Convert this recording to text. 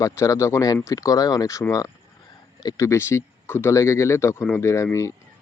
বাচ্চারা যখন hand feed করায় অনেক সময় একটু বেশি ক্ষুধা লেগে গেলে তখন ওদের আমি।